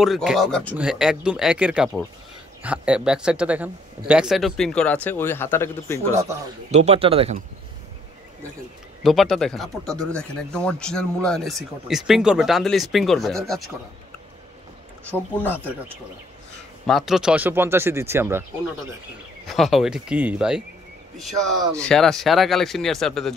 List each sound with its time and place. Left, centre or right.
0.0 s speech: centre
6.7 s speech: right
9.0 s speech: centre
15.0 s speech: centre
16.8 s speech: centre
19.5 s speech: centre
21.8 s speech: centre